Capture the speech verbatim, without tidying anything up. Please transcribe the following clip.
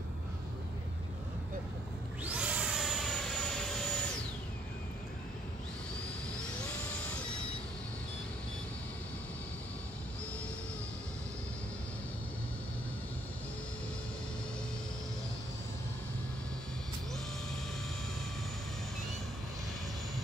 (no speech)